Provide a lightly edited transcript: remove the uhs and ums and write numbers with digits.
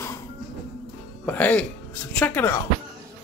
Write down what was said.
But hey, so check it out.